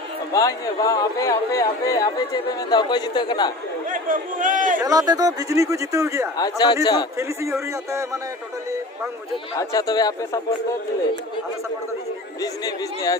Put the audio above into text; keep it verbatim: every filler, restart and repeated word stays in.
बांग बांग आपे आपे आपे आपे चेक पे मेनदा ओकोय जीतक कना? खेला ते तो बिजनी को जीतव गया। अच्छा अच्छा। फिनिशिंग अउरी आते माने टोटली बांग मुझे। अच्छा तबे आपे सपोर्ट दो चिले? आले सपोर्ट दो बिजनी। बिजनी बिजनी।